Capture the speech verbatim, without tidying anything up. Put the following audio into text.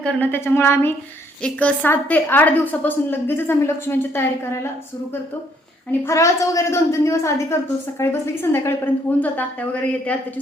करणं. त्याच्यामुळे आम्ही एक सात ते आठ दिवसापासून लगेचच आम्ही लक्ष्मीची तयारी करायला सुरू करतो आणि फराळाचं वगैरे दोन तीन दिवस आधी करतो. सकाळी बसले की संध्याकाळीपर्यंत होऊन जातं. आत्या वगैरे येते, आत्याची.